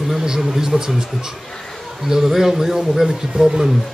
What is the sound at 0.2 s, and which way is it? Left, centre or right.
Speech, centre.